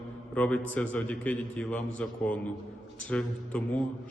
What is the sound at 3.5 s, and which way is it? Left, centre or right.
Speech, centre.